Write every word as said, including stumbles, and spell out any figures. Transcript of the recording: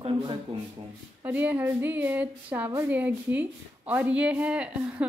और वो है कुमकुम। और ये हल्दी, ये चावल, ये है घी और ये है।